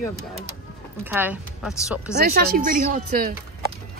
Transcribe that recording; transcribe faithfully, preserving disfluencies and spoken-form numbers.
You have a go. Okay, I have to swap positions. It's actually really hard to.